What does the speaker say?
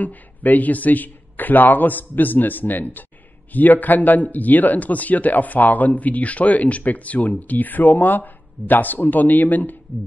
welches sich Klares Business nennt. Hier kann dann jeder Interessierte erfahren, wie die Steuerinspektion die Firma, das Unternehmen,